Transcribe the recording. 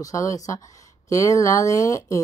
Usado esa, que es la de